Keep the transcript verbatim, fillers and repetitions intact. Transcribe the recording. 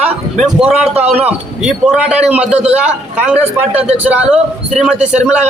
మేము పోరాడుతా ఉన్నాం. ఈ పోరాటానికి మద్దతుగా కాంగ్రెస్ పార్టీ అధ్యక్షురాలు శ్రీమతి షర్మిల.